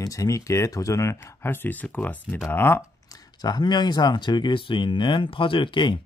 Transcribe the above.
재미있게 도전을 할 수 있을 것 같습니다. 자, 한 명 이상 즐길 수 있는 퍼즐 게임.